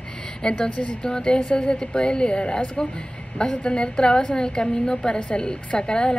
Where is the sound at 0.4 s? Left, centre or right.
Left.